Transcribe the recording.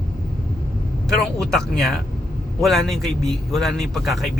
Pero ang utak niya, wala na yung pagkakaibigan.